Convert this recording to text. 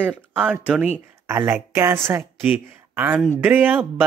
Anthony a la casa que Andrea.